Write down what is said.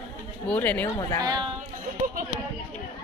বহুত এনেও মজা হয়।